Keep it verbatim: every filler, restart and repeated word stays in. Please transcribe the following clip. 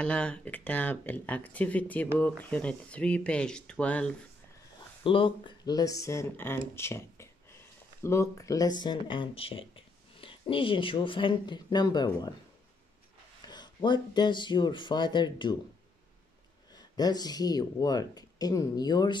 على كتاب ال activity book, unit three, page twelve. Look, listen and check. Look, listen and check. نيجي نشوف عند number one. What does your father do? Does he work in your